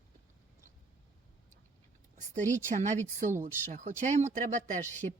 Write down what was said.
Сторіччя навіть солодше, хоча йому треба теж ще.